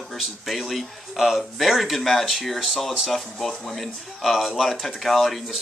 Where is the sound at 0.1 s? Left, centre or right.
Centre.